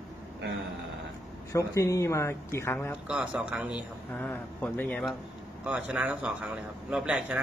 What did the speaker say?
ชกที่นี่มากี่ครั้งแล้วครับ ก็สองครั้งนี้ครับ ผลเป็นไงบ้าง ก็ชนะทั้งสองครั้งเลยครับ รอบแรกชนะ